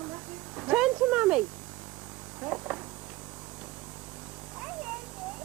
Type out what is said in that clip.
Turn to Mummy.